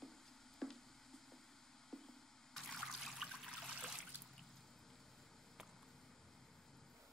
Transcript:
(no speech)